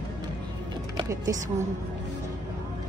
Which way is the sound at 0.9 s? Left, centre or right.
Centre.